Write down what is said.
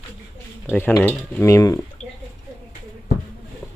তো এখানে মিম।